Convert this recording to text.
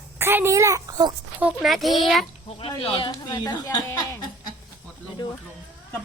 แค่นี้แหละ6 นาทีแล้ว 6 นาที ไม่หล่อทุกปี แป๊บเดียวเอง หดลงหดลง